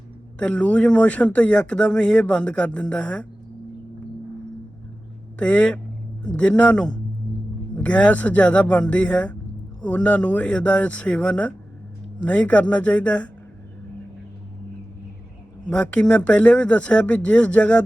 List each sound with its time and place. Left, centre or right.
0.3 s speech: centre
5.4 s speech: centre
15.7 s speech: centre